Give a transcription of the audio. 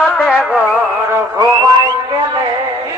দেগর ঘুমাই গেলে।